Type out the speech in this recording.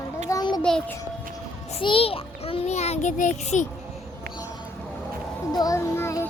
আমরা দেখছি, আমি আগে দেখছি দোলনায়।